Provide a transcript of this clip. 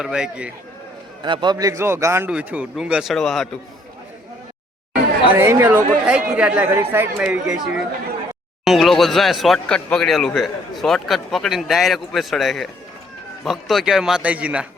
બાકી અને પબ્લિક જો ગાંડું થયું ડુંગર ચડવા હાટું. અને એમ લોકો થાકી ગયા એટલે ઘડીક સાઈડમાં આવી ગયા છે. અમુક લોકો જો શોર્ટકટ પકડેલું છે, શોર્ટકટ પકડીને ડાયરેક્ટ ઉપર ચડાય છે. ભક્તો કહેવાય માતાજીના.